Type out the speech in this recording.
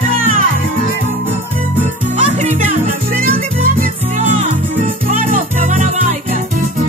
Ох, ребята, живет и помнит все. Воровка, воровайка.